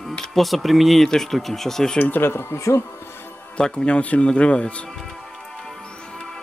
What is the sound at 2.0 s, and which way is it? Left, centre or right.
Speech, left.